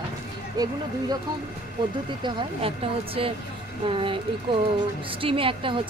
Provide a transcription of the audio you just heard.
এগুলো দুই রকম পদ্ধতিতে হয়। একটা হচ্ছে ইকো স্টিমে, একটা হচ্ছে।